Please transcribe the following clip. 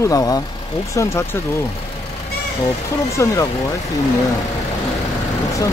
나와. 옵션 자체도 풀 옵션이라고 할 수 있는 옵션.